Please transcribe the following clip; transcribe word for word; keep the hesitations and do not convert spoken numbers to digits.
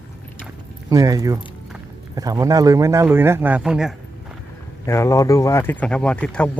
เหนื่อยอยู่ แต่ถามว่าน่าลุยไหมน่าลุยนะนาพวกเนี้ย เดี๋ยวรอดูวันอาทิตย์ก่อนครับวันอาทิตย์ถ้า